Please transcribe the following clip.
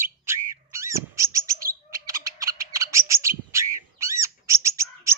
(no speech)